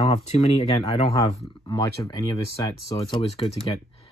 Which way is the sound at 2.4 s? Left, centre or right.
Right.